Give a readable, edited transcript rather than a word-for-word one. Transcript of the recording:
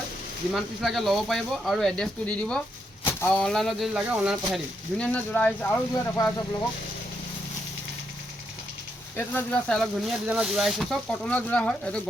যিমান পিচ লাগে ল'ব পাৰিব আৰু এড্ৰেছটো দি দিব আৰু অনলাইনত যদি লাগে অনলাইনত পঠাই দিম। ধুনীয়া ধুনীয়া যোৰা আহিছে। আৰু যোৰা দেখুৱাই আছোঁ আপোনালোকক। এইটো এটা যোৰা চাই লওক, ধুনীয়া ডিজাইনৰ যোৰা আহিছে। চব কটনৰ যোৰা হয় এইটো।